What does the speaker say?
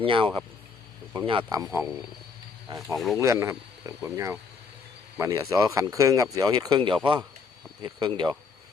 ยาวครับ ความยาวตามห้องโรงเรือนนะครับเพิ่มความยาว มาเนี่ยสิเอาขันเครื่องครับสิเอาเฮ็ดเครื่องเดียวพอครับเฮ็ดเครื่องเดียว